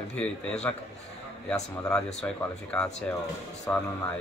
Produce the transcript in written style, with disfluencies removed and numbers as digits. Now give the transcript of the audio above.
Bio i težak. Ja sam odradio svoje kvalifikacije stvarno.